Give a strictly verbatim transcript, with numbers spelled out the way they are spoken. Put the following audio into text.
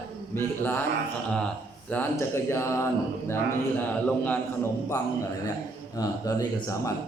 มีร้านอ่าร้านจักรยานนะมีอ่าโรงงานขนมปังอะไรเนี่ยอ่าตอนนี้ก็สามารถ